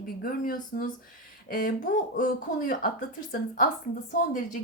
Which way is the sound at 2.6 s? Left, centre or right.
Left.